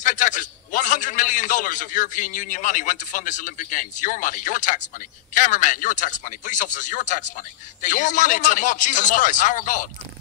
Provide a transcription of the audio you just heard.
Pay taxes. $100 million of European Union money went to fund this Olympic Games. Your money, your tax money. Cameraman, your tax money. Police officers, your tax money. They used Your money to mock Jesus Christ. Our God.